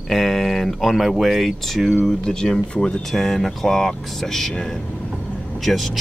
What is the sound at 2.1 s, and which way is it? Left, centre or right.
Speech, centre.